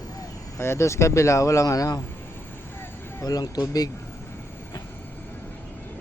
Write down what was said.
Kaya doon sa kabila walang ano, walang tubig.